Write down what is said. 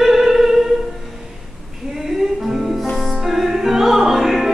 Che disperar.